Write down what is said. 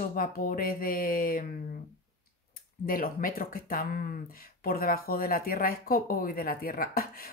Vapores de los metros que están por debajo de la tierra, es como, de la tierra,